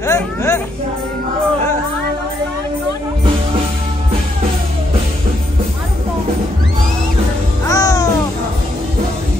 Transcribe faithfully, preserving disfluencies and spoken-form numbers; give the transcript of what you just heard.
เฮ้เฮ้ เอ้า